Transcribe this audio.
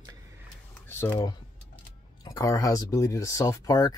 So car has ability to self-park.